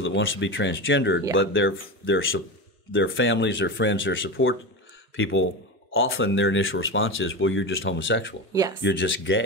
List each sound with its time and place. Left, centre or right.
0.0 s speech: left